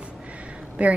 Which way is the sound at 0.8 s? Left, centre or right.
Right.